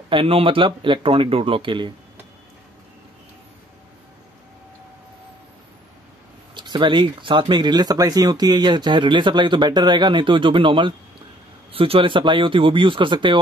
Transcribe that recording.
NO मतलब electronic door lock के लिए। सबसे पहले साथ में एक रिले सप्लाई चाहिए होती है, या चाहे रिले सप्लाई तो बेटर रहेगा, नहीं तो जो भी नॉर्मल स्विच वाले सप्लाई होती है वो भी यूज कर सकते हो।